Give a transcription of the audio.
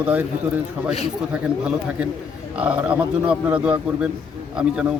ভিতরে সবাই সুস্থ থাকেন, ভালো থাকেন। আর আমার জন্য আপনারা দোয়া করবেন, আমি যেন।